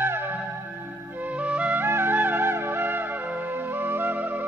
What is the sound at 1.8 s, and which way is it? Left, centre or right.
Music, right.